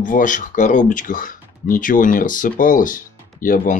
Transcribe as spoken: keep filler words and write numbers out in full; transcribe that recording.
В ваших коробочках ничего не рассыпалось, я бы вам